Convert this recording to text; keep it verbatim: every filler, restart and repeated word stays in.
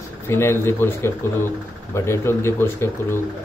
Phenyl দিয়ে পরিষ্কার করুক বা ডেটল দিয়ে পরিষ্কার করুক।